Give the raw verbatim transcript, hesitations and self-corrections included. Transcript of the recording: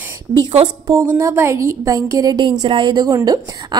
Because പോകുന്ന വഴി ഭയങ്കര ഡേഞ്ചർ ആയതുകൊണ്ടും.